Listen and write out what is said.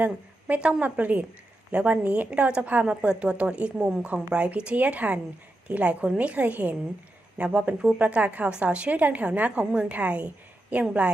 ไม่ต้องมาประดิษฐ์ และวันนี้เราจะพามาเปิดตัวตนอีกมุมของไบรท์พิชยทันที่หลายคนไม่เคยเห็น นับว่าเป็นผู้ประกาศข่าวสาวชื่อดังแถวหน้าของเมืองไทย อย่างไบร